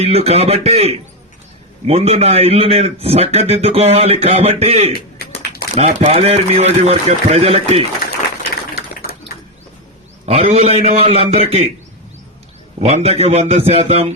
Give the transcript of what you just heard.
ఇల్లు కాబట్టి ముందు నా ఇల్లు నేను చక్కదిద్దుకోవాలి. కాబట్టి నా పాలేరు నియోజకవర్గ ప్రజలకి, అర్హులైన వాళ్ళందరికీ 100కి 100%